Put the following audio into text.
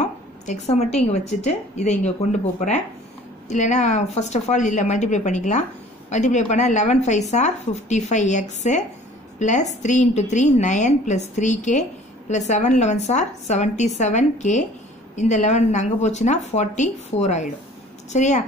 எக்ஸை மட்டும் இங்கே வச்சுட்டு இதை இங்கே கொண்டு போகிறேன். இல்லைன்னா first of all இல்லை மல்டிப்ளை பண்ணிக்கலாம். மல்டிப்ளை பண்ணால் 11 5 are 55 x plus 3 into 3 9 plus 3k plus 7 11 are 77k. இந்த 11 அங்கே போச்சுன்னா 44 ஆகிடும். சரியா?